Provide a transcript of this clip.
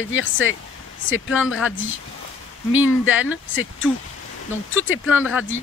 Dire c'est plein de radis. Minden, c'est tout. Donc tout est plein de radis.